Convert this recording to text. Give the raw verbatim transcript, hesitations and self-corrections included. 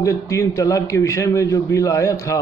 तीन तलाक के विषय में जो बिल आया था।